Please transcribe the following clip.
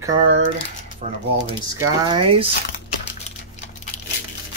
Card for an Evolving Skies.